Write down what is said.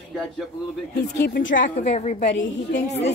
He's keeping track of everybody. He thinks this.